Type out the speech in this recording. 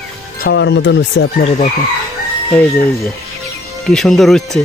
খাওয়ার মতন হচ্ছে, আপনারা দেখেন। এই যে এই যে কি সুন্দর হচ্ছে।